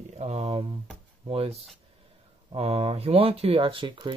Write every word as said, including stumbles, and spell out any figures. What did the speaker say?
Um, was uh, he wanted to actually create.